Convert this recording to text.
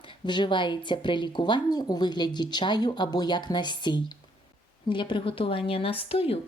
Вживається при лікуванні у вигляді чаю або як настій. Для приготування настою.